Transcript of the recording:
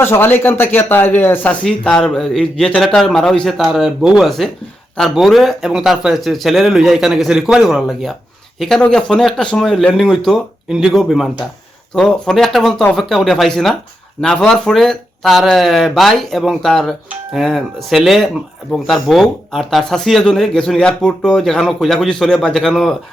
সকালে এখান থেকে তার চাষি, তার এই যে ছেলেটার মারা হয়েছে তার বউ আছে, তার বউরে এবং তার ছেলেরে লইয়া এখানে গেছে রিকভারি করার লাগিয়া। এখানে গিয়া ফোনে একটা সময় ল্যান্ডিং হইতো ইন্ডিগো বিমানটা। তো ফোনে একটা পর্যন্ত অপেক্ষা করিয়া পাইছে না। না পাওয়ার পরে তার ভাই এবং তার ছেলে এবং তার বউ আর তার চাষি এজনে গেছেন এয়ারপোর্ট, যেখানে খোঁজাখুঁজি চলে বা যেখানে।